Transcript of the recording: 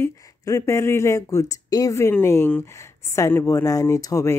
Riperile, good evening. Sanibonani Thobe.